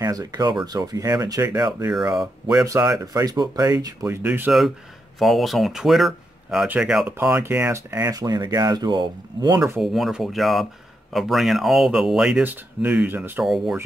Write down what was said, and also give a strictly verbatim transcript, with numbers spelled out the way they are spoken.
Has it covered. So if you haven't checked out their uh, website, their Facebook page, please do so. Follow us on Twitter. Uh, check out the podcast. Ashley and the guys do a wonderful, wonderful job of bringing all the latest news in the Star Wars